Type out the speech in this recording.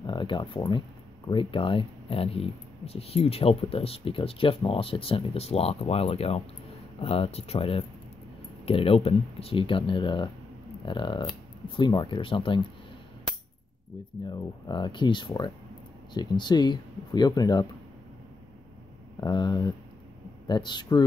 got for me. Great guy, and he was a huge help with this because Jeff Moss had sent me this lock a while ago to try to get it open, because he had gotten it at a flea market or something with no keys for it. So you can see, if we open it up, that screw